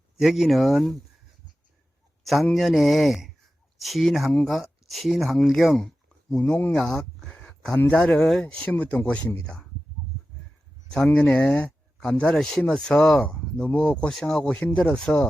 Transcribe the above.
여기는 작년에 친환경 무농약 감자를 심었던 곳입니다. 작년에 감자를 심어서 너무 고생하고 힘들어서.